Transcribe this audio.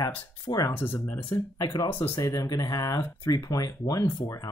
Perhaps 4 ounces of medicine. I could also say that I'm going to have 3.14